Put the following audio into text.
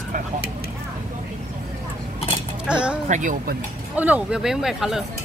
Crack it open. Oh no, we're wearing white color.